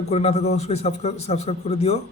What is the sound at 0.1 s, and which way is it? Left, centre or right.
A man's voice, left.